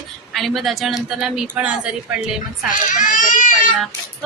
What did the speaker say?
आणि मग त्याच्यानंतरला मी पण आजारी पडले, मग सागर पण आजारी पडला.